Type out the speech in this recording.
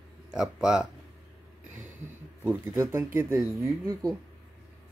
Apá, ¿por qué estás tan quietecito, chico?